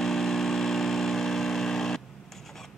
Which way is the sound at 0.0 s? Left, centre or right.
Centre.